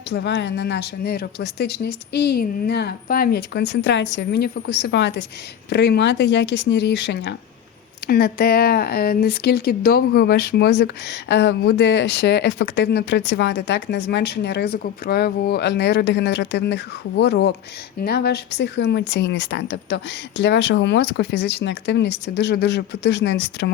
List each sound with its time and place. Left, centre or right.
0.1 s speech: left